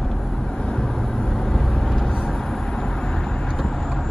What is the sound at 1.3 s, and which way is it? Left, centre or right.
Vehicle, centre.